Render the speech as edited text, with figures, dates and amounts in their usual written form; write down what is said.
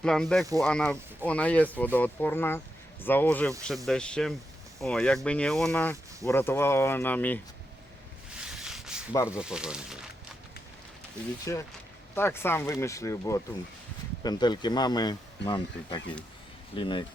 Plandeku, ona jest wodoodporna. Założył przed deszczem. O, jakby nie ona, uratowała nami bardzo porządnie. Widzicie? Tak sam wymyślił, bo tu pętelki mamy. Mam tu taki linek.